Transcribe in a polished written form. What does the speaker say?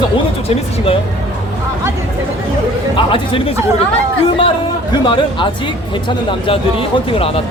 오늘 좀 재밌으신가요? 아직 재밌는지 모르겠다. 아, 아직 재밌는지 모르겠다. 그 말은 아직 괜찮은 남자들이 헌팅을 안 왔다.